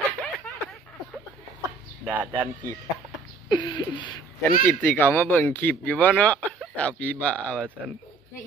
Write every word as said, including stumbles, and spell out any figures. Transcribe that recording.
ด่าจันกิด จันกิดสิเขามาเบิ่งคลิปอยู่บ่เนาะสาวปีบ้าว่าซั่น